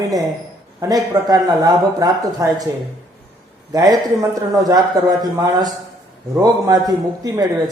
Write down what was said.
અનેક પ્રકારના લાભ પ્રાપ્ત થાય છે. ગાયત્રી મંત્રનો જાપ કરવાથી માણસ રોગમાંથી મુક્તિ મેળવે.